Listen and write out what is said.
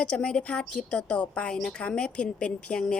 จะไม่ได้พลาดคลิปต่อๆไปนะคะ แม่เพนเป็นเพียงแน